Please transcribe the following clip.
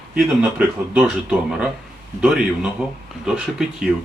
Їдемо, наприклад, до Житомира, до Рівного, до Шепетівки.